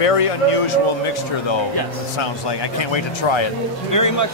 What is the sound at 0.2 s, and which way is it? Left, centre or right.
Speech, left.